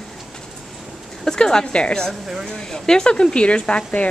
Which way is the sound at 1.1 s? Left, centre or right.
Centre.